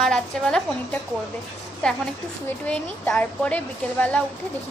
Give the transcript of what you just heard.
রাত্রেবেলা পনিরটা করবে। তো এখন একটু শুয়ে টুয়ে নিই, তারপরে বিকেলবেলা উঠে দেখি।